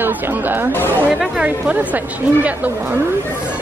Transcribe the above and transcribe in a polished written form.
I was younger. They have a Harry Potter section, you can get the ones.